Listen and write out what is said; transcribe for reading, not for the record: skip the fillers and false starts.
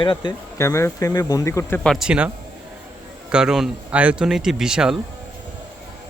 Camera ফ্রেমে বন্দি করতে পারছি না, কারণ আয়তন এটি বিশাল।